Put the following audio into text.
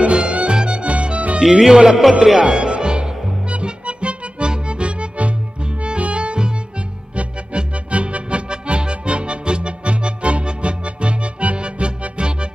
¡Y viva la patria!